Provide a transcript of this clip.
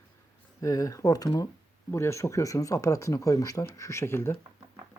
Hortumu buraya sokuyorsunuz. Aparatını koymuşlar şu şekilde.